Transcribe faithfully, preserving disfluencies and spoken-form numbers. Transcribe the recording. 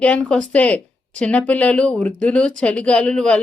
విషయానికి వస్తే చిన్నపిల్లలు, వృద్ధులు చలిగాలుల వల్ల.